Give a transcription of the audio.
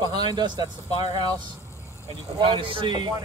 Behind us, that's the firehouse, and you can kind of see.